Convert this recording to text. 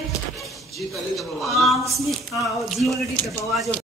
जी पहले दबाओ। हाँ, उसमें, हाँ, जी ऑलरेडी दबाओ, आ जाओ।